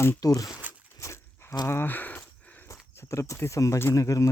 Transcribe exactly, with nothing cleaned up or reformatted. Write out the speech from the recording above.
अंतूर हा छत्रपती संभाजीनगर.